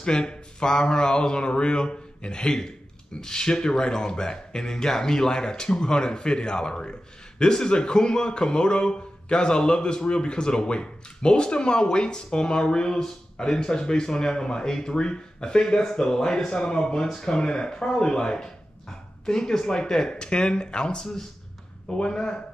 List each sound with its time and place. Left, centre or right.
0.0 s speech: left